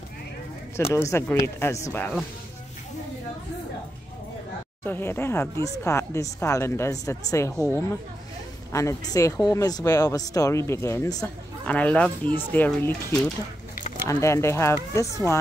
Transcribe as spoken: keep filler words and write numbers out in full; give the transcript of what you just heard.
So those are great as well. So here they have these ca- these calendars that say home, and it say home is where our story begins. And I love these, they're really cute. And then they have this one.